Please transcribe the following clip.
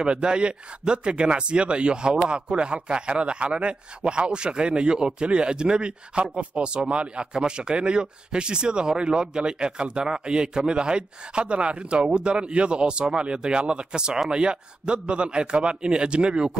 Badaaye dadka ganacsiyada iyo howlaha ku leh halkaa xerada Xalane waxaa u shaqaynaya oo keliya ajnebi, hal qof oo Soomaali ah kama shaqaynayo. Heshiisyada horey loo galay ee qaldanaa ayay ka mid ahayd. Haddana arrinta ugu daran, iyada oo Soomaaliya dagaalada ka soconaya dad badan ay qabaan inay ajnebi.